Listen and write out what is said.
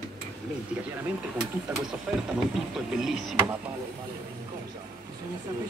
Dimentica, chiaramente con tutta questa offerta non tutto è bellissimo, ma vale ogni cosa. Bisogna sapere.